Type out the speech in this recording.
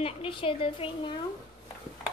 I'm not going to show those right now.